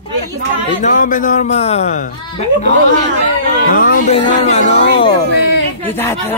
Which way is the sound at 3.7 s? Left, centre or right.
Left.